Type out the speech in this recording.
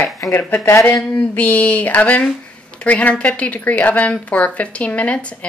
I'm going to put that in the oven, 350-degree oven for 15 minutes,